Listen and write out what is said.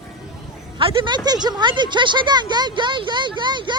Hadi Meteciğim, hadi köşeden gel gel gel gel gel.